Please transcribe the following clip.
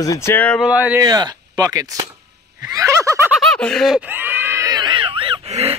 Was a terrible idea. Buckets.